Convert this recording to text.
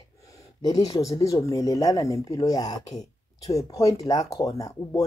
Leli dlozi lizomelelana nempilo yakhe to a point la khona ubona.